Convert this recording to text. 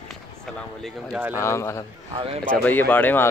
अस्सलाम वालेकुम, क्या हाल है? अच्छा भाई, ये बाड़े में।